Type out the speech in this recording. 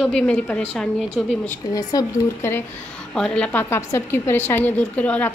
जो भी मेरी परेशानी है, जो भी मुश्किल है, सब दूर करे और अल्लाह पाक आप सबकी परेशानियाँ दूर करे और आप।